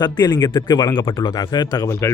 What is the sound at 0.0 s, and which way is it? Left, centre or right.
Speech, left.